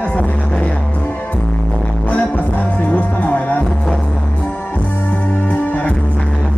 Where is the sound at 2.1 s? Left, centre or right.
Left.